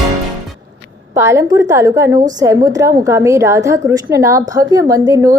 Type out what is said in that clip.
પાલનપુર તાલુકાનું સેમોદ્રા મુકામે રાધા કૃષ્ણના ભવ્ય મંદિરનું.